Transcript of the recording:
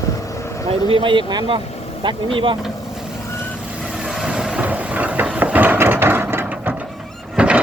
มาอีกลูกพี่มาอีกมันบ่ตักไม่มีบ่